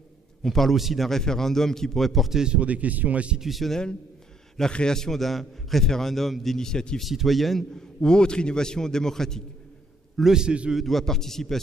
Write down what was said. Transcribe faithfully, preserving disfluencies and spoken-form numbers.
On parle aussi d'un référendum qui pourrait porter sur des questions institutionnelles, la création d'un référendum d'initiative citoyenne ou autre innovation démocratique. Le C E S E doit participer à